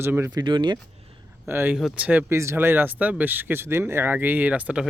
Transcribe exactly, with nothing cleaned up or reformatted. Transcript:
জমির ভিডিও নিয়ে। এই হচ্ছে পিচ ঢালাই রাস্তা, বেশ কিছুদিন আগেই এই রাস্তাটা।